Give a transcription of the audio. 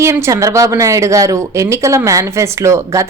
CM Chandrababu Naidu గారు ఎన్నికల మేనిఫెస్టోలో గత